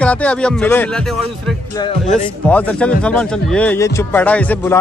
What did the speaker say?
कराते हैं, अभी हम मिले। और दूसरे। यस, बहुत चल सलमान चल, ये चुप बैठा है, इसे बुला।